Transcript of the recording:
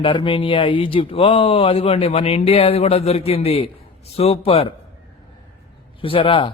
Armenia, Egypt. ఓ అదిగోండి మన India అది కూడా దొరికింది. సూపర్. చూసారా?